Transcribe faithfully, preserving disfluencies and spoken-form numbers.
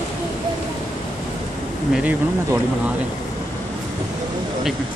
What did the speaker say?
मेरी भी बना, मैं थोड़ी बना रहा। एक मिनट।